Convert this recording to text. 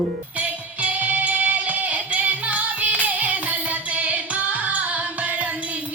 തെക്കേലെ തേന്മാവിലെ നല്ല തേന്മാമ്പഴം.